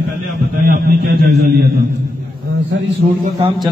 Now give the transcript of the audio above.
पहले आप बताएं, आपने क्या जायजा लिया था? सर, इस रोड का काम चल।